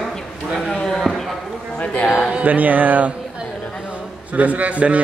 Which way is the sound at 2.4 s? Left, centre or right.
Right.